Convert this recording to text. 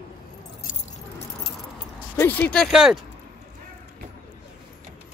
PC dickhead!